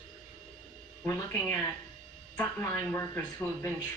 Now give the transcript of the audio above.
We're looking at frontline workers who have been